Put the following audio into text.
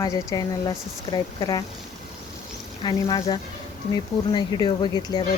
माझ्या चॅनलला सबस्क्राईब करा आणि माझा तुम्ही पूर्ण व्हिडिओ बघितल्याबद्दल.